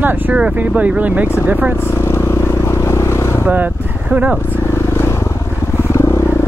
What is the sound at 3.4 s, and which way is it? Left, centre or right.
Speech, right.